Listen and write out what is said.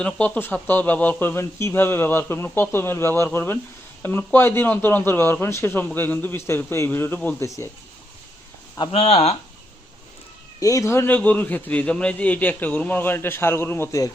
কত সপ্তাহ ব্যবহার করবেন, কিভাবে ব্যবহার করবেন, কত ml ব্যবহার করবেন এবং কয়দিন অন্তর অন্তর ব্যবহার করবেন সে সম্পর্কে কিন্তু বিস্তারিত এই ভিডিওটা বলতেছি আর কি। আপনারা এই ধরনের গরুর ক্ষেত্রে, যেমন এই যে এইটা একটা গরু, মনে করেন এটা ষাঁড় গরুর মতোই আর কি।